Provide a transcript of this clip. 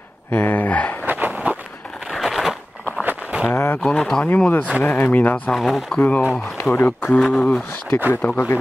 この谷もですね、皆さん多くの協力してくれたおかげ。